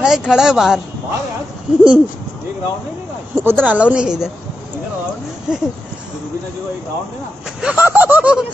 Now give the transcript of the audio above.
है, खड़ा है बाहर। बाहर है आज? एक राउंड नहीं लेगा? उधर अलाउ नहीं है इधर। इधर अलाउड नहीं है? तो रुबीना जी को एक राउंड देना।